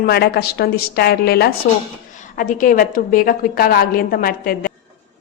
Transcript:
ಮಾಡೋಕೆ ಅಷ್ಟೊಂದು ಇಷ್ಟ ಇರಲಿಲ್ಲ. ಸೊ ಅದಕ್ಕೆ ಇವತ್ತು ಬೇಗ ಕ್ವಿಕ್ಕಾಗಿ ಆಗಲಿ ಅಂತ ಮಾಡ್ತಾಯಿದ್ದೆ.